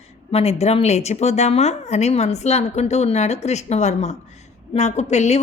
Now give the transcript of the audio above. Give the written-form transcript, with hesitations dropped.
మనిద్దరం లేచిపోదామా అని మనసులో అనుకుంటూ ఉన్నాడు కృష్ణవర్మ. నాకు పెళ్ళి.